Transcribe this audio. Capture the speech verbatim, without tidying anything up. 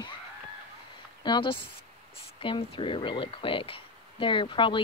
And I'll just skim through really quick. They're probably